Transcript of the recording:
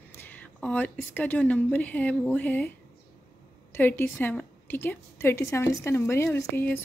और इसका जो नंबर है वो है 37, ठीक है, 37 इसका नंबर है। और इसका ये।